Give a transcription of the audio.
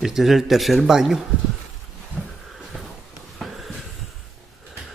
Este es el tercer baño.